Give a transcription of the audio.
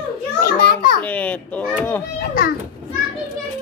May bago. Kompleto. Ito.